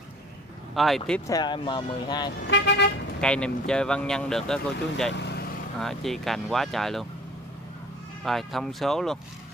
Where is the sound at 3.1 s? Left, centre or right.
Centre.